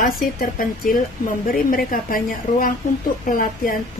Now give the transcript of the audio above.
Lokasi terpencil memberi mereka banyak ruang untuk pelatihan.